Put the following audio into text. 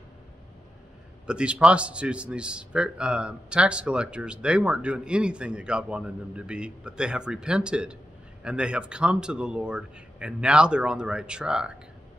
But these prostitutes and these tax collectors, they weren't doing anything that God wanted them to be, but they have repented and they have come to the Lord, and now they're on the right track.